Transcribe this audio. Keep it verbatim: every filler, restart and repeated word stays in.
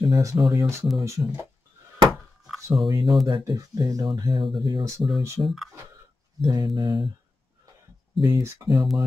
Has no real solution. So we know that if they don't have the real solution, then uh, b square.